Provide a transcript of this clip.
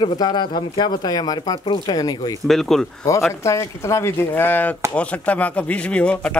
बता रहा था, हम क्या बताएं, हमारे पास प्रूफ तो है नहीं कोई। बिल्कुल। हो सकता है कितना भी हो सकता है वहाँ का 20 भी हो।